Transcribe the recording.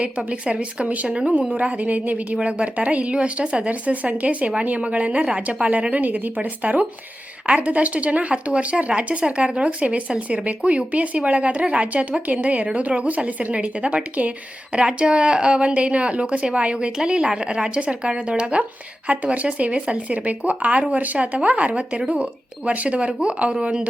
State public service commission 315ನೇ ವಿಧಿ ಒಳಗೆ ಬರ್ತಾರೆ. ಇಲ್ಲೂ ಅಷ್ಟೇ, ಸದಸ್ಯರ ಸಂಖ್ಯೆ, ಸೇವಾ ನಿಯಮಗಳನ್ನು ರಾಜ್ಯಪಾಲರನ್ನ ನಿಗದಿಪಡಿಸ್ತಾರು. ಅರ್ಧದಷ್ಟು ಜನ 10 ವರ್ಷ ರಾಜ್ಯ ಸರ್ಕಾರದೊಳಗೆ ಸೇವೆ ಸಲ್ಲಿಸಿರಬೇಕು. UPSC ಒಳಗಾದ್ರೆ ರಾಜ್ಯ ಅಥವಾ ಕೇಂದ್ರ ಎರಡೂದ್ರೊಳಗೂ ಸಲ್ಲಿಸಿದ್ರೆ ನಡೀತದ. ಬಟ್ ರಾಜ್ಯ ಒಂದೇನು ಲೋಕಸೇವಾ ಆಯೋಗ ಐತ್ಲ, ಅಲ್ಲಿ ರಾಜ್ಯ ಸರ್ಕಾರದೊಳಗೆ 10 ವರ್ಷ ಸೇವೆ ಸಲ್ಲಿಸಿರಬೇಕು. 6 ವರ್ಷ ಅಥವಾ 62 ವರ್ಷದವರೆಗೂ ಅವರು ಒಂದು.